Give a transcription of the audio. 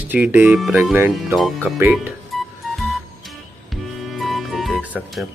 60 day pregnant dog का पेट तो देख सकते हैं।